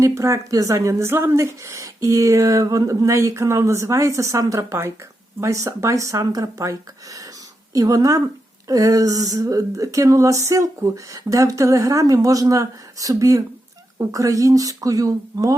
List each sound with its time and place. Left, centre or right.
0.0 s a woman's voice: right